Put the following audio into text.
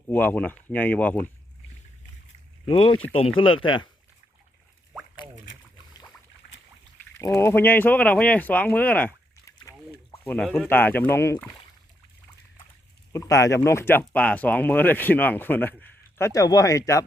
กลัวพุ่นน่ะใหญ่บ่พุ่น โอ้ยขี้ตมขึ้นเลิกแท้ โอ้พ่อใหญ่โซกันนะพ่อใหญ่สองมือน่ะ พุ่นน่ะคุณตาจำนง คุณตาจำนงจับป่าสองมือเลยพี่น้องพุ่นน่ะเขาเจ้าบ่ให้จับ